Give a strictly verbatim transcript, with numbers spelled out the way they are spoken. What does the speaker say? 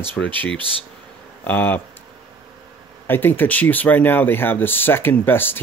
For the Chiefs. Uh, I think the Chiefs right now, they have the second best team.